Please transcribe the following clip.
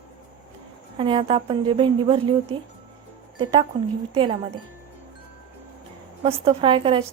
आणि आता आपण जे भेंडी भरली होती ते टाकून घेऊ तेलामध्ये. मस्त फ्राय करायची.